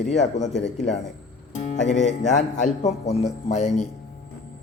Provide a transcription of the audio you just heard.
ശരിയാക്കുന്ന തിരക്കിലാണ്. അങ്ങനെ ഞാൻ അല്പം ഒന്ന് മയങ്ങി.